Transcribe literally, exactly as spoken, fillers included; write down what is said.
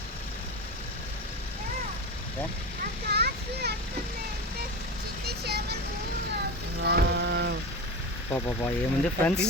బాబా, ఏముంది ఫ్రెండ్స్.